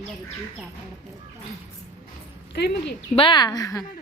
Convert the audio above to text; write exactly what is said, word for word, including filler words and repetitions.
ಕೈ ಮುಗಿ. ಬಾ.